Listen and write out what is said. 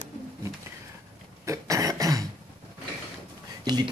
اللي.